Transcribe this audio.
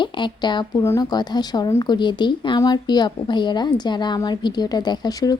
একটা পুরনো কথা স্মরণ করিয়ে দিই। আমার প্রিয় আপু ভাইয়ারা, যারা আমার ভিডিওটা দেখা শুরু